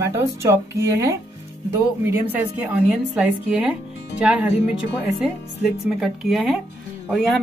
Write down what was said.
Tomatoes chop किए हैं, 2 medium size के ऑनियन स्लाइस किए हैं, 4 हरी मिर्च को ऐसे स्लिट्स में कट किया है और यहाँ।